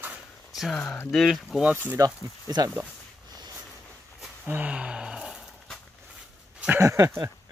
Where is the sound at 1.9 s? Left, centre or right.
Right.